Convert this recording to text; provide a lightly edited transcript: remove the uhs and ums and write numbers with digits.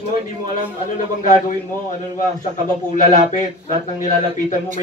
Mo, hindi mo alam ano na bang gagawin mo, ano na ba, saan ka ba po lalapit, lahat ng nilalapitan mo may